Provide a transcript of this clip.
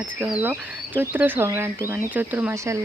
আজকে হলো চৈত্র সংক্রান্তি, মানে চৈত্র মাসের।